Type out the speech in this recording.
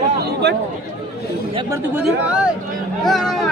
একবার তুই।